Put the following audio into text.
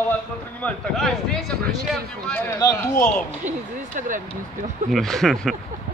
Смотрю внимательно. Да, здесь обращаем внимание на голову. В инстаграме не успел.